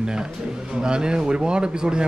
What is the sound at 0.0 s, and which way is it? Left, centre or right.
A man's voice, right.